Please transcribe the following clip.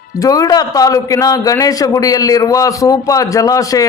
ಜೋಯಿಡಾ ತಾಲೂಕಿನ ಗಣೇಶಗುಡಿಯಲ್ಲಿರುವ ಸೂಪಾ ಜಲಾಶಯ.